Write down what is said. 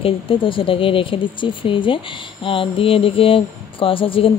দিতে, তো সেটাকে রেখে দিচ্ছি ফ্রিজে। দিয়ে এদিকে কষা চিকেন।